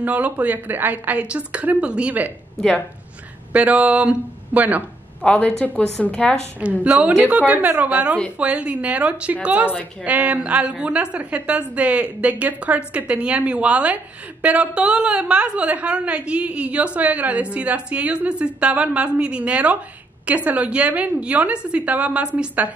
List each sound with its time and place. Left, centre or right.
0.0 s a woman's voice: centre
3.5 s a woman's voice: centre
5.2 s a woman's voice: centre
6.6 s a woman's voice: centre